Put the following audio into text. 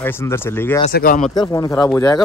Ice अंदर चली गई। ऐसे काम मत कर, फोन खराब हो जाएगा।